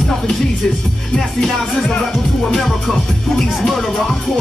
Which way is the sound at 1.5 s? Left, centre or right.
Centre.